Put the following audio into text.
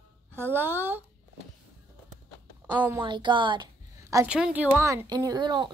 Hello? Oh my god. I turned you on and you don't.